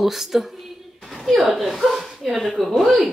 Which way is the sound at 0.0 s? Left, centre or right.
Centre.